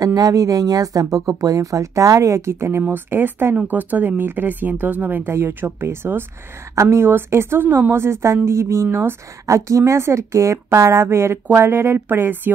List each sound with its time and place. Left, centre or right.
0.0 s speech: right
2.8 s speech: right